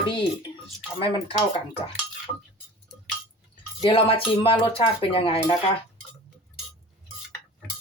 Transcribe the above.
บี้ทำให้มันเข้ากันจ้ะ เดี๋ยวเรามาชิมว่ารสชาติเป็นยังไงนะคะ